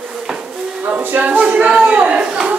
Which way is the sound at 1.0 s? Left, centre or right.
Right.